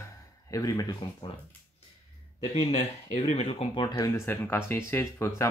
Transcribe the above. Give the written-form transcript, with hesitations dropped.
Every metal component. That means every metal component having the certain casting stage. For example,